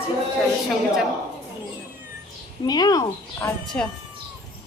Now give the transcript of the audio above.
চলো সঙ্গে চলো। মেয়াও, আচ্ছা।